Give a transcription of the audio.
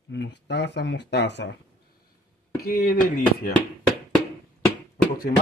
Mostaza, mostaza. ¡Qué delicia!